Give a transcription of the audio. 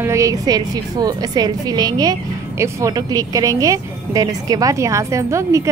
हम लोग एक सेल्फी लेंगे, एक फ़ोटो क्लिक करेंगे, then उसके बाद यहाँ से हम लोग निकल।